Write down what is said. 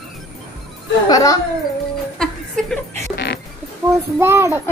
പറ. It was bad.